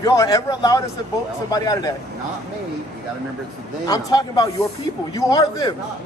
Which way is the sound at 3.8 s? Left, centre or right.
Centre.